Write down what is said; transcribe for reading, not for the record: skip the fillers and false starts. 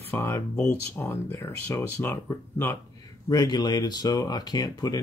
5 volts on there, so it's not regulated, so I can't put